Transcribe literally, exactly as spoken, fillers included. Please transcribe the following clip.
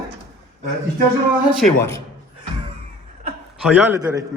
Ee, ihtiyacın olan her şey var. Hayal ederek mi?